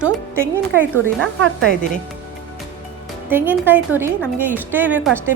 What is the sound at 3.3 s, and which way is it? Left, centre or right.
A woman's voice, centre.